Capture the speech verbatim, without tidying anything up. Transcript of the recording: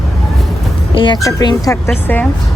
এই একটা প্রিন্ট থাকতেছে।